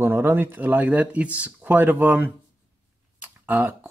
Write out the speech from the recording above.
Gonna run it like that. It's quite of a